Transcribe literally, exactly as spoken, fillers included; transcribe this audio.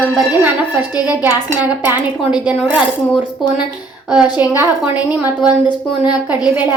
ಬರ್ರಿ. ನಾನು ಫಸ್ಟಿಗೆ ಗ್ಯಾಸ್ ಮ್ಯಾಗ ಪ್ಯಾನ್ ಇಟ್ಕೊಂಡಿದ್ದೆ ನೋಡ್ರಿ. ಅದಕ್ಕೆ ಮೂರು ಸ್ಪೂನ್ ಶೇಂಗಾ ಹಾಕೊಂಡೇನಿ ಮತ್ತು ಒಂದು ಸ್ಪೂನ್ ಕಡ್ಲಿಬೇಳೆ.